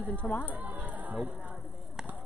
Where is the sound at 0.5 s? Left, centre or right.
Right.